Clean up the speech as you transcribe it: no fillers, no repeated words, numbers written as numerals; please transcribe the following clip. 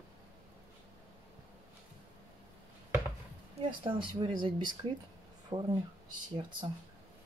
И осталось вырезать бисквит в форме сердца.